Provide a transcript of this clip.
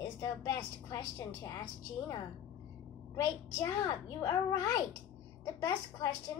Is the best question to ask Gina? Great job! You are right! The best question.